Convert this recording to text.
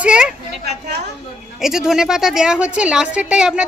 এই যে ধনে পাতা দেওয়া হচ্ছে, লাস্টেরটাই আপনার।